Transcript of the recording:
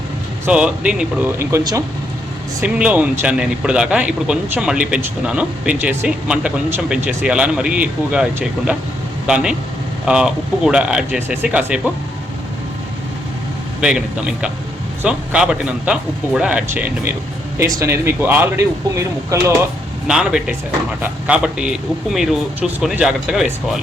So దీన్ని ఇప్పుడు ఇంకొంచెం సిమ్లో ఉంచాను నేను ఇప్పుడు దాకా. ఇప్పుడు కొంచెం మళ్ళీ పెంచుతున్నాను. పెంచేసి మంట కొంచెం పెంచేసి, అలానే మరీ ఎక్కువగా చేయకుండా దాన్ని ఉప్పు కూడా యాడ్ చేసేసి కాసేపు వేగనిద్దాం ఇంకా. సో కాబట్టినంత ఉప్పు కూడా యాడ్ చేయండి మీరు. టేస్ట్ అనేది మీకు ఆల్రెడీ ఉప్పు మీరు ముక్కల్లో నానబెట్టేశారనమాట, కాబట్టి ఉప్పు మీరు చూసుకొని జాగ్రత్తగా వేసుకోవాలి.